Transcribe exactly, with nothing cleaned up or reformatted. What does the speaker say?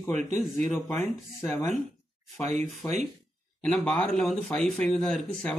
Equal to zero point seven five five. ஏன்னா பாரில் வந்து ஃபைவ் five தான் இருக்குது, செவன்.